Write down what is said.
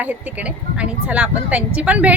आहेत तिकडे आणि चला आपण त्यांची पण भेट.